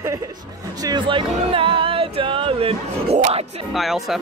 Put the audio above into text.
She was like, Madeline, what? I also.